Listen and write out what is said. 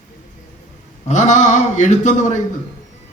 അതാണ് ആ എഴുത്തെന്ന് പറയുന്നത്.